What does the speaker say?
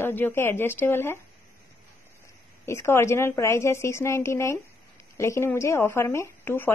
और जो कि एडजस्टेबल है। इसका ओरिजिनल प्राइस है 699, लेकिन मुझे ऑफर में 249।